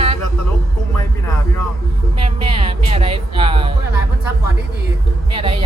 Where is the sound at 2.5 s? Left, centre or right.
Centre.